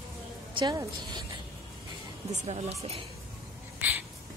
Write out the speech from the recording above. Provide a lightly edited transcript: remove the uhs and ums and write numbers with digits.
चल दूसरा वाला से।